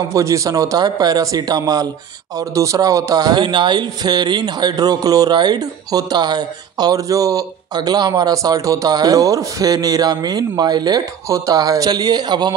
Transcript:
Composition होता है paracetamol और दूसरा होता है फिनाइलफ्रिन हाइड्रोक्लोराइड होता है और जो अगला हमारा साल्ट होता है क्लोरफेनिरामीन माइलेट होता है। चलिए अब हम।